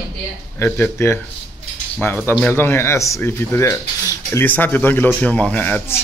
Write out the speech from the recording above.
Te, te. Ma, ta mel jong he as, ipi te de. Lisa ti tong kilo thim ma he as.